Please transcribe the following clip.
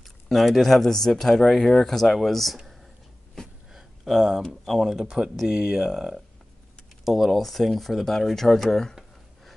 Now I did have this zip tied right here because I wanted to put the little thing for the battery charger.